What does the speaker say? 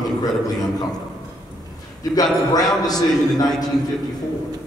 Incredibly uncomfortable. You've got the Brown decision in 1954.